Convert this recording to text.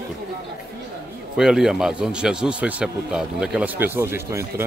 Foi ali, amados, onde Jesus foi sepultado, onde aquelas pessoas estão entrando.